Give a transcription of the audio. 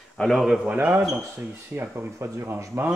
Alors voilà, donc c'est ici encore une fois du rangement.